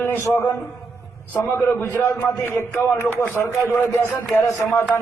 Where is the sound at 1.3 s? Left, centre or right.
Left.